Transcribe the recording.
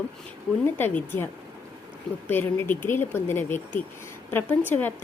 ఉన్నత విద్య 32 డిగ్రీలు పొందిన వ్యక్తి. ప్రపంచవ్యాప్త.